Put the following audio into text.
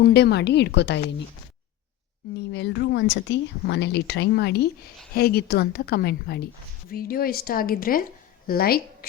ಉಂಡೆ ಮಾಡಿ ಇಟ್ಕೋತಾ ಇದ್ದೀನಿ. ನೀವೆಲ್ಲರೂ ಒಂದು ಸತಿ ಮನೇಲಿ ಟ್ರೈ ಮಾಡಿ ಹೇಗಿತ್ತು ಅಂತ ಕಮೆಂಟ್ ಮಾಡಿ. ವಿಡಿಯೋ ಇಷ್ಟ ಆಗಿದ್ದರೆ ಲೈಕ್.